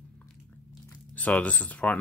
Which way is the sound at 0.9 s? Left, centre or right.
Centre.